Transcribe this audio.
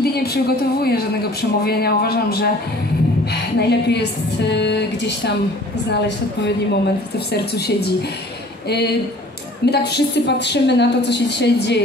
Nie przygotowuję żadnego przemówienia. Uważam, że najlepiej jest gdzieś tam znaleźć odpowiedni moment, to w sercu siedzi. My tak wszyscy patrzymy na to, co się dzisiaj dzieje.